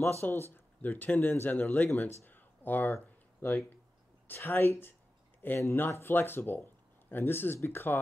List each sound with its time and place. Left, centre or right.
0.0 s speech: left